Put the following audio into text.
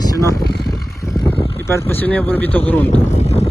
І передпосівний обробіток ґрунту.